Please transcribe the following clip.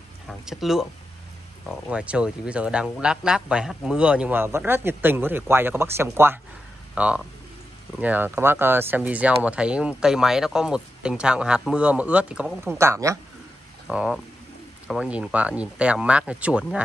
Hàng chất lượng. Đó, ngoài trời thì bây giờ đang lác đác vài hạt mưa nhưng mà vẫn rất nhiệt tình có thể quay cho các bác xem qua. Đó. Các bác xem video mà thấy cây máy nó có một tình trạng hạt mưa mà ướt thì các bác cũng thông cảm nhá. Đó. Các bác nhìn qua, nhìn tem mác này chuẩn nha.